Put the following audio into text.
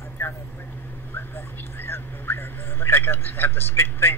I've got a, I have here. Look, I have this big thing.